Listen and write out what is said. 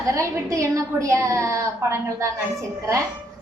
விரல் விட்டு எண்ணக்கூடிய படங்கள் தான் நடிச்சிருக்கிறேன்.